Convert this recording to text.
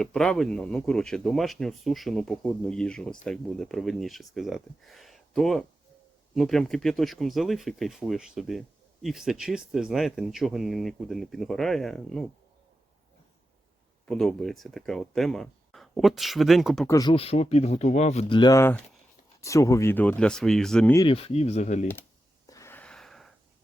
Правильно, ну, коротше, домашню сушену походну їжу, ось так буде правильніше сказати. То, ну, прям кип'яточком залив і кайфуєш собі. І все чисте, знаєте, нічого нікуди не підгорає. Ну, подобається така от тема. От швиденько покажу, що підготував для цього відео, для своїх замірів і взагалі.